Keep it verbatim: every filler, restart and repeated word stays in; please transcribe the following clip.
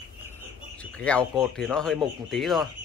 Kèo cột thì nó hơi mục một tí thôi.